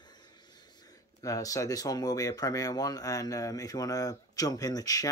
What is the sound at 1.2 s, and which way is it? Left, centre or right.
A man's voice, centre.